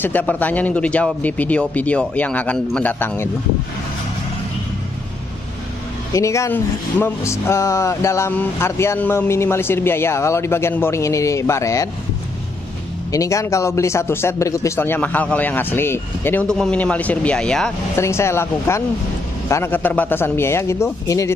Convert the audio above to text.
Setiap pertanyaan itu dijawab di video-video yang akan mendatang gitu. Ini kan dalam artian meminimalisir biaya. Kalau di bagian boring ini di baret, ini kan kalau beli satu set berikut pistonnya mahal kalau yang asli. Jadi untuk meminimalisir biaya, sering saya lakukan karena keterbatasan biaya gitu. Ini.